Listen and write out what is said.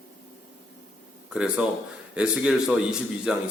그래서 에스겔서 22장